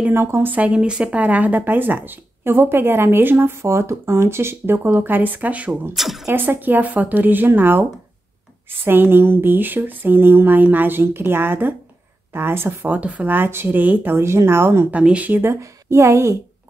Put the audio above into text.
Ele não consegue me separar da paisagem. Eu vou pegar a mesma foto antes de eu colocar esse cachorro. Essa aqui é a foto original, sem nenhum bicho, sem nenhuma imagem criada, tá? Essa foto eu fui lá, tirei, tá original, não tá mexida. E aí,